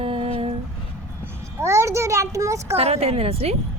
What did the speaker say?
తర్వాత ఏంది శ్రీ?